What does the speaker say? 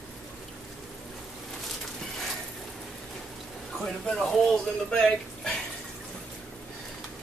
Quite a bit of holes in the bag.